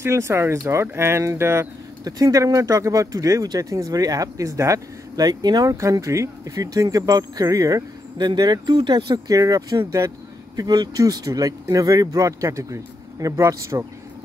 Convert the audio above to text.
Still in Sarah Resort, and the thing that I'm going to talk about today, which I think is very apt, is that like in our country, if you think about career, then there are two types of career options that people choose to, like in a very broad category, in a broad stroke.